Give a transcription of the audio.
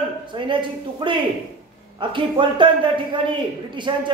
सैन्याची तुकडी, अख्खी पलटण त्या ठिकाणी ब्रिटिशांच्या.